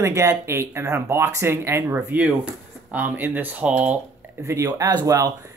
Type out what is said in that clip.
Going to get an unboxing and review in this haul video as well.